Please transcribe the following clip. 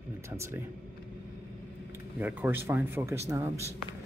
and intensity. We got coarse fine focus knobs.